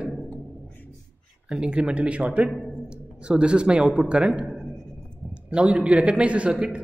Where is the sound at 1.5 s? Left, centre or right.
Centre.